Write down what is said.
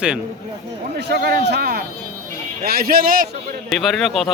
1900 করেন স্যার। ব্যাপারীরা কথা।